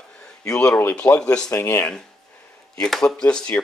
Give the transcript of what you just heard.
You literally plug this thing in, you clip this to your